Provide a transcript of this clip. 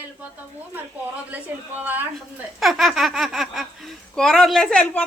వెళ్ళిపోతావు మరి, కూర వదిలేసి వెళ్ళిపోవా అంటుంది. కూర వదిలేసి వెళ్ళిపోతా.